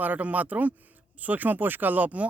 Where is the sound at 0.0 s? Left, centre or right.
Right.